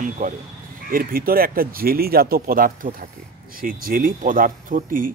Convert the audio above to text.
করে। এর ভিতরে একটা জেলিজাত পদার্থ থাকে, সেই জেলি পদার্থটি।